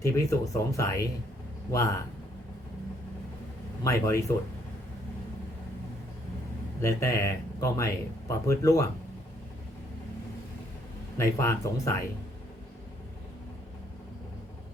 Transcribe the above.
ที่ภิกษุสงสัยว่า ไม่บริสุทธิ์ และแต่ก็ไม่ประพฤติล่วง ในความสงสัย